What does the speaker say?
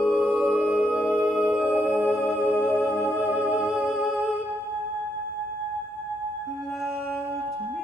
Loved me.